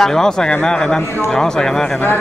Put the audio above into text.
Le vamos a ganar a Renan. Le vamos a ganar a Renan.